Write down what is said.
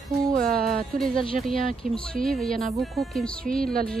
À tous les Algériens qui me suivent, il y en a beaucoup qui me suivent. L'Algérie.